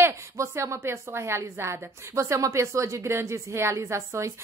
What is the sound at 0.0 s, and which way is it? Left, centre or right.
A woman's voice, right.